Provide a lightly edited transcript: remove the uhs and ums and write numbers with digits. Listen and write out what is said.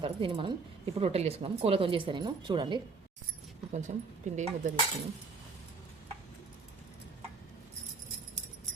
తర్వాత దీన్ని మనం ఇప్పుడు రొట్టెలు చేసుకుందాం. కోలతో చేస్తాను నేను, చూడండి. కొంచెం పిండి ముద్ద తీసుకుందాం.